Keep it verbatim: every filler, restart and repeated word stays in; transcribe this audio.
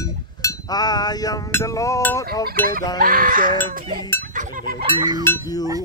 I am the Lord of the dance F B, and I did you.